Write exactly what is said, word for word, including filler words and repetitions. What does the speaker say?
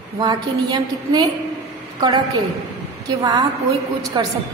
वहाँ के नियम कितने कड़क है कि वहाँ कोई कुछ कर सकता।